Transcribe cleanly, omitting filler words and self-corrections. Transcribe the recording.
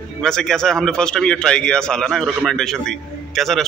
वैसे कैसा है, हमने फर्स्ट टाइम ये ट्राई किया सालन ना, रिकमेंडेशन थी, कैसा?